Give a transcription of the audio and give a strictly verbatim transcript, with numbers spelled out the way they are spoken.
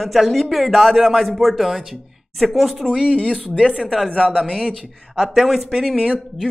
A liberdade era mais importante. Você construir isso descentralizadamente até um experimento de